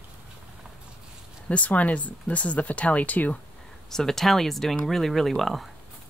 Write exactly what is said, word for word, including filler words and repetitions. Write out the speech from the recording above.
This one is, this is the Vitali too. So Vitali is doing really, really well.